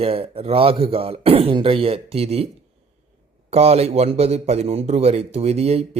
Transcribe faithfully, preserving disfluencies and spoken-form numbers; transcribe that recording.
ராகு காலம். இன்றைய திதி காலை ஒன்பது பதினொன்று வரை துவிதியை.